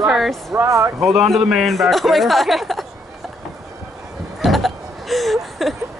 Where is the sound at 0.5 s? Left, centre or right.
Right.